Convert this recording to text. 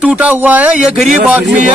टूटा हुआ है, ये गरीब आदमी है।